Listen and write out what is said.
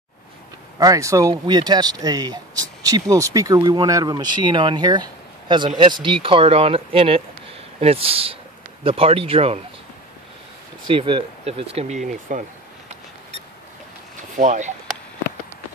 Alright, so we attached a cheap little speaker we won out of a machine on here. Has an SD card on in it, and it's the PartyDrone. Let's see if it's gonna be any fun to fly.